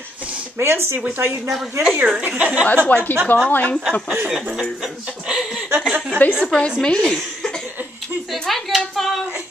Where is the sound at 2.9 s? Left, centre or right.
Left.